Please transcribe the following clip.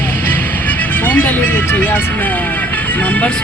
Home delivery చేయాల్సిన numbers.